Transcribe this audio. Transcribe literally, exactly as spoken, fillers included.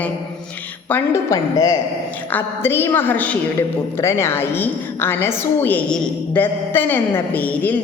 പണ്ടു പണ്ട് അത്രി മഹർഷിയുടെ പുത്രനായി അനസൂയയിൽ ദത്തൻ എന്ന പേരിൽ.